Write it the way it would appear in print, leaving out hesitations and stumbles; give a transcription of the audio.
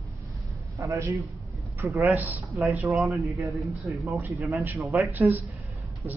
And as you progress later on and you get into multi-dimensional vectors, there's